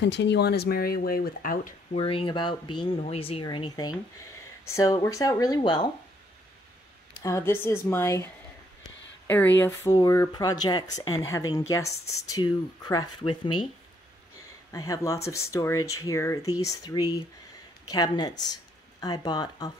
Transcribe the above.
Continue on his merry way without worrying about being noisy or anything. So it works out really well. This is my area for projects and having guests to craft with me. I have lots of storage here. These three cabinets I bought off